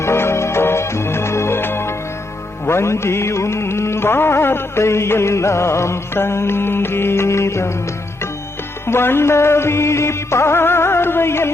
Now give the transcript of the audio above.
வஞ்சி உன் வார்த்தை எல்லாம் சங்கீதம், வண்ண விழி பார்வையெல்லாம்.